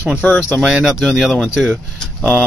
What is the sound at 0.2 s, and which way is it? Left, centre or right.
Speech, left.